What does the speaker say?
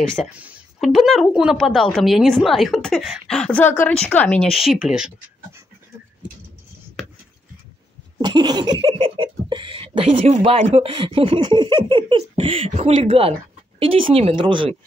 Хоть бы на руку нападал там, я не знаю. Ты за окорочка меня щиплешь. Да иди в баню. Хулиган. Иди с ними дружи.